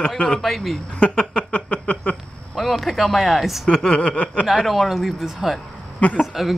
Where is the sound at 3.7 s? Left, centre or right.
Centre.